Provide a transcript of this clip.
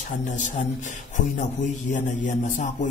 ꯁꯟꯅ ꯁꯟ, ꯍꯨꯏꯅ ꯍꯨꯏ, ꯌꯦꯟꯅ ꯌꯦꯟ ꯃꯆꯥ ꯀꯣꯛꯏ꯫